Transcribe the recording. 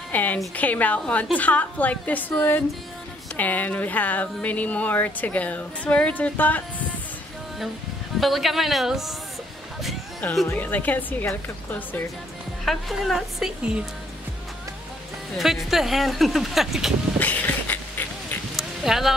And you came out on top like this one. And we have many more to go. Words or thoughts? No. But look at my nose. Oh my gosh, I can't see. You gotta come closer. How can I not see? Put the hand on the back. As